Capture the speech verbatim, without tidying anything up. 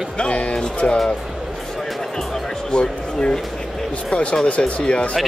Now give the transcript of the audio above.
And uh, what we you probably saw this at C E S.